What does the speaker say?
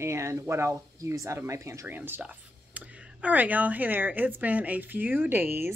and what I'll use out of my pantry and stuff. All right, y'all, hey there. It's been a few days.